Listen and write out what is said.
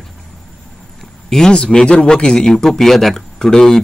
His major work is Utopia, that today we